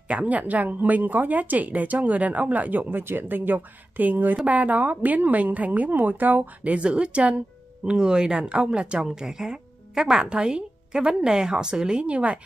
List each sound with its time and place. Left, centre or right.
0.1 s a woman's voice: right